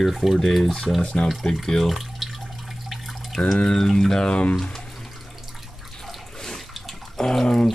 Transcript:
Or 4 days, so that's not a big deal. And I'm